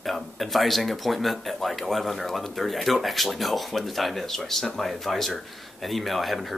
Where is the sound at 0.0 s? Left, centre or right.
Centre.